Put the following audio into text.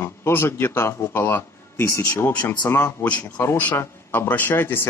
Тоже где-то около 1000. В общем, цена очень хорошая. Обращайтесь.